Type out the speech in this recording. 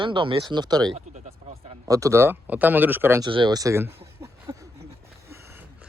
Один дом, є на второй. Оттуда, да, с правой стороны. От туди. От там Андрюшка раніше жив, ось він.